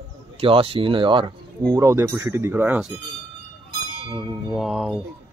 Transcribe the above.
क्या सीन है यार, पूरा उदयपुर सिटी दिख रहा है यहाँ से। वाह।